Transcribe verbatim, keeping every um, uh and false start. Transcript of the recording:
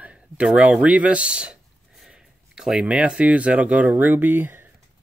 Darrelle Revis. Clay Matthews, that'll go to Ruby.